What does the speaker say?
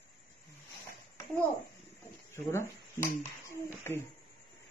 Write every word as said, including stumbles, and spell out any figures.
Wow. Siguro? Hmm. Okay.